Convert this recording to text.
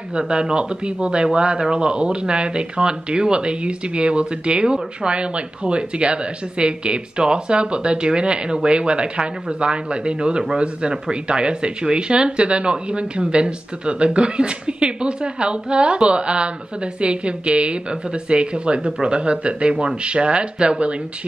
That they're not the people they were. They're a lot older now. They can't do what they used to be able to do. But try and like pull it together to save Gabe's daughter, but they're doing it in a way where they're kind of resigned, like they know that Rose is in a pretty dire situation, so they're not even convinced that they're going to be able to help her. But for the sake of Gabe and for the sake of like the brotherhood that they once shared, they're willing to